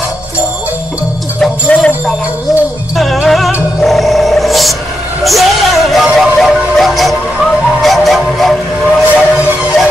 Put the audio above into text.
Tú y también para mí.